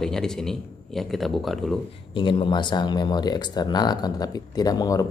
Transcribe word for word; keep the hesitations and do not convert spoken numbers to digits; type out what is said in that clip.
Di sini ya, kita buka dulu. Ingin memasang memori eksternal akan tetapi tidak mengorbankan.